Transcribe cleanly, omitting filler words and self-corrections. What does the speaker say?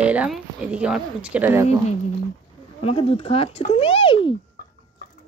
এলাম। এদিকে আমার পুচকেটা দেখো, আমাকে দুধ খাওয়াচ্ছ তুমি?